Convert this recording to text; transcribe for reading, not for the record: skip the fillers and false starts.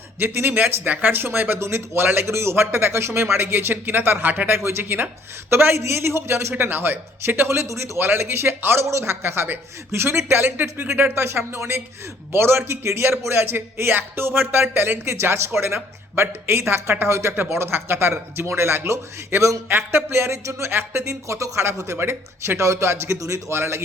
যে তিনি ম্যাচ দেখার সময় বা দুনিত ওয়ালালাগের ওই ওভারটা দেখার সময় মারা গিয়েছেন কিনা, তার হার্ট অ্যাটাক হয়েছে কিনা। তবে I really hope যেন সেটা না হয়। সেটা হলে দুনিত ওয়েলালাগে সে আরও বড় ধাক্কা খাবে। ভীষণই ট্যালেন্টেড ক্রিকেটার, তার সামনে অনেক বড় আর কি কেরিয়ার পড়ে আছে। এই একটা ওভার তার ট্যালেন্টকে জাজ করে না, বাট এই ধাক্কাটা হয়তো একটা বড় ধাক্কা তার জীবনে লাগলো। এবং একটা প্লেয়ারের জন্য একটা দিন কত খারাপ হতে পারে সেটা হয়তো আজকে দুনিত ওয়ালালাগে।